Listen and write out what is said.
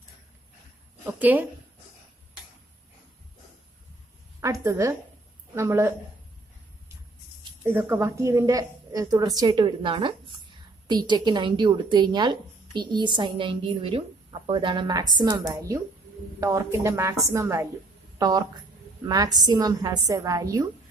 Okay, അടുത്തത് നമ്മൾ ഇതൊക്കെ ബാക്കി ഇതിന്റെ തുടർച്ചയായിട്ട് വരുന്നതാണ്. തീറ്റയ്ക്ക് 90 കൊടുത്തു കഴിഞ്ഞാൽ PE sign 90 എന്ന് വരും. അപ്പോൾ ഇതാണ് maximum value, ടോർക്കിന്റെ maximum value. Torque maximum has a value.